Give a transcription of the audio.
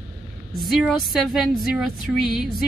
0703.